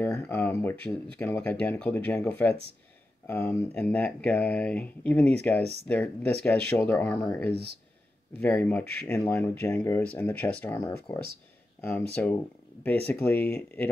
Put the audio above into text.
Which is going to look identical to Jango Fett's. And that guy, even these guys, this guy's shoulder armor is very much in line with Jango's, and the chest armor, of course. So basically, it